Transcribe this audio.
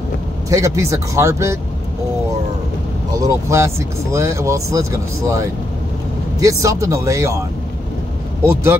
Take a piece of carpet or a little plastic sled. Well, sled's gonna slide. Get something to lay on. Old Duck.